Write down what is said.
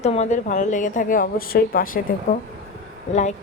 তোমাদের ভালো লেগে থাকে অবশ্যই পাশে থেকো, লাইক।